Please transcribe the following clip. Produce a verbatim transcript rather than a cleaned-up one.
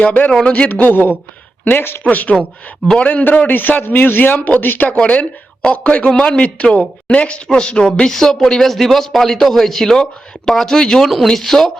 হবে রণজিৎ গুহ। নেক্সট প্রশ্ন, Barendra research museum প্রতিষ্ঠা করেন অক্ষয় কুমার মিত্র। নেক্সট প্রশ্ন, বিশ্ব পরিবেশ দিবস পালিত হয়েছিল পাঁচই জুন উনিশশো।